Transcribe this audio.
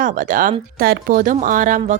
தற்போதும் 6ஆம்.